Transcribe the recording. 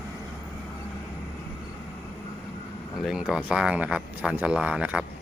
เร่งก่อสร้างนะครับชานชาลานะครับ